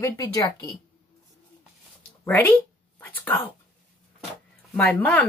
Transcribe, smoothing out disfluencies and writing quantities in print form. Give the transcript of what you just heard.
Biedrecki. Ready? Let's go. My mom